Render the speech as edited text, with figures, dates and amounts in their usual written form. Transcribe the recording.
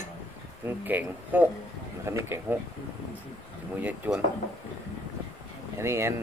แก๋งโฮะนะครับ นี่แก๋งโฮะ ฝีมือยายจวน อันนี้อัน